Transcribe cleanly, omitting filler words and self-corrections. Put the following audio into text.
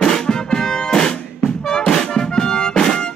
(no speech)